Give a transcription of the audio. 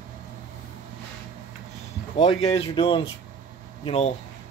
While you guys are doing, you know,